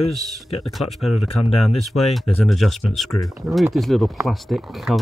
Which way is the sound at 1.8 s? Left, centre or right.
Centre.